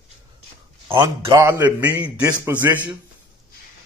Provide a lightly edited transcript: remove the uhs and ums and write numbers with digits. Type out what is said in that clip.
Ungodly mean disposition.